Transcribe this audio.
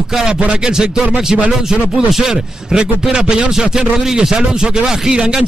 Buscaba por aquel sector Máximo Alonso, no pudo ser. Recupera Peñarol Sebastián Rodríguez. Alonso que va, gira, engancha.